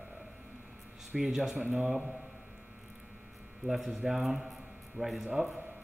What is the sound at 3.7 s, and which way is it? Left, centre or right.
A man's voice, centre.